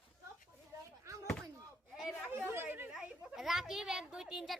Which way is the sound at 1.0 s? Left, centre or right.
Right.